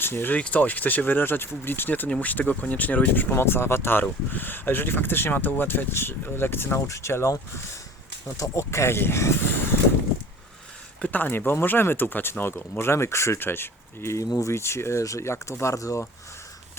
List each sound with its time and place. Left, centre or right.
0.0 s speech: left
0.3 s speech: left
6.7 s speech: left
11.0 s speech: left
13.4 s speech: left